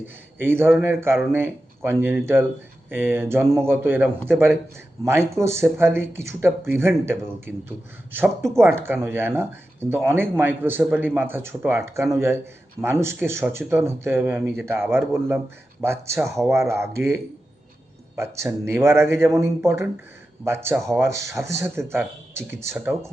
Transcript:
এই ধরনের কারণে কনজেনিটাল জন্মগত এরম হতে পারে। মাইক্রোসেফালি কিছুটা প্রিভেন্টেবল, কিন্তু সবটুকু আটকানো যায় না, কিন্তু অনেক মাইক্রোসেফালি মাথা ছোট আটকানো যায়। মানুষকে সচেতন হতে হবে। আমি যেটা আবার বললাম, বাচ্চা হওয়ার আগে, বাচ্চা নেবার আগে যেমন ইম্পর্ট্যান্ট, বাচ্চা হওয়ার সাথে সাথে তার চিকিৎসাটাও খুব।